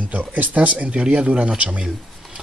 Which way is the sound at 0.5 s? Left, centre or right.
Right.